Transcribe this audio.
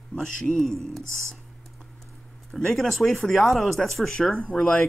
Machines. They're making us wait for the autos, that's for sure. We're like